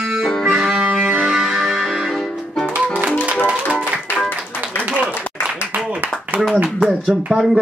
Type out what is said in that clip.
그러면 이제 좀 빠른 거.